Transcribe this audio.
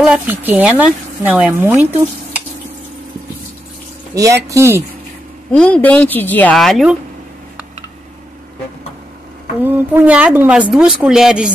Pequena, não é muito. E aqui um dente de alho, um punhado, umas 2 colheres.